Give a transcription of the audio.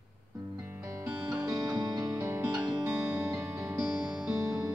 (no speech)